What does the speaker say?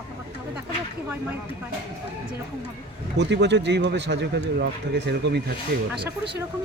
কথাবার্তা হবে, দেখা যাক কী হয়, মায়ের কৃপায় যেরকম হবে। প্রতি বছর যেইভাবে সাজো সাজো রব থাকে সেরকমই থাকছে এবছর। আশা করি সেরকমই।